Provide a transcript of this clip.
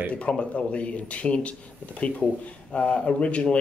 The promise or the intent that the people originally.